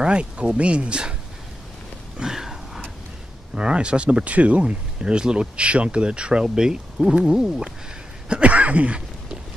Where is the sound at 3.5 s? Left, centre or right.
Centre.